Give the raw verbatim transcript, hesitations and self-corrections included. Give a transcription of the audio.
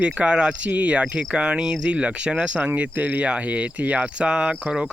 विकाराची या ठिकाणी जी लक्षणं सांगितलेली आहेत, याचा खरोखर.